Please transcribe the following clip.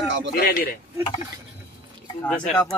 धीरे धीरे.